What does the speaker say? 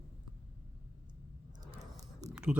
Tutaj.